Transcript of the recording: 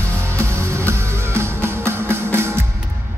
(no speech)